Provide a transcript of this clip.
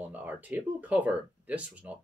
On our table cover. This was not